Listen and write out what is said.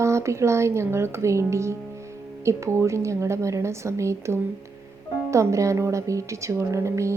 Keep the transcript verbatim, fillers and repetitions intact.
പാപികളായ ഞങ്ങൾക്ക് വേണ്ടി ഇപ്പോഴും ഞങ്ങളുടെ മരണസമയത്തും തമ്പുരാനോട് അപേക്ഷിച്ചു കൊള്ളണമേ.